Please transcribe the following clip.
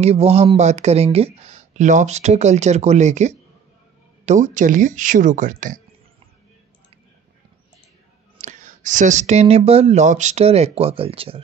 वो हम बात करेंगे लॉबस्टर कल्चर को लेके। तो चलिए शुरू करते हैं। Sustainable lobster aquaculture.